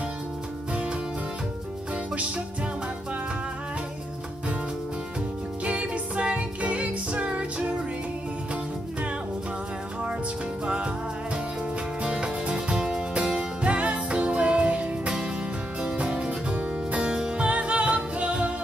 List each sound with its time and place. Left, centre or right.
5.7 s music: right
10.6 s music: right
12.0 s music: right
13.6 s music: right